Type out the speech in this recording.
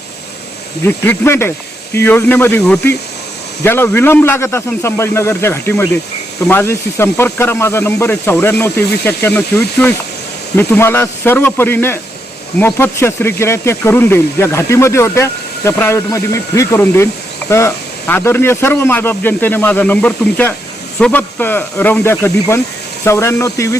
जी treatment आहे ती योजनेमध्ये होती. ज्याला विलंब लागत असेल संभाजीनगरच्या घाटीमध्ये, तर माझ्याशी संपर्क करा. माझा नंबर आहे 9423912424. मी तुम्हाला सर्व परीने मोफत शस्त्रक्रिया त्या करून देईल. ज्या घाटीमध्ये होत्या त्या प्रायव्हेटमध्ये मी फ्री करून देईन. तर आदरणीय सर्व मायबाप जनतेने माझा नंबर तुमच्या सोबत राहून द्या कधी पण, 9423.